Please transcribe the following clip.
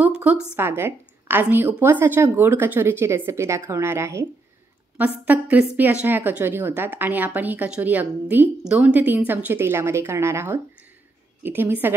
खूप खूप स्वागत. आज मी उपवासाच्या गोड कचोरीची रेसिपी दाखवणार आहे. मस्त क्रिस्पी अशा ह्या कचोरी होतात आणि आपण ही कचोरी अगदी 2 ते 3 चमचे तेलामध्ये करणार आहोत. इथे मी सगळ्या